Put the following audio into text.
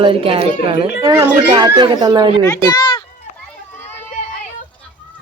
ഒരു ക്യാരക്ടറാണ്. നമുക്ക് ടാറ്റയൊക്കെ തന്ന ഒരു വെട്ടി.